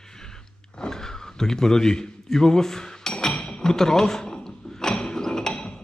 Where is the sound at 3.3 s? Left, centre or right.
Left.